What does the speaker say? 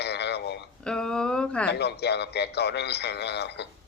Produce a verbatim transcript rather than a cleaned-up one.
ครับผม โอ้ค่ะ อันรวมแก้วกับแปดเก้าหนึ่งนะครับ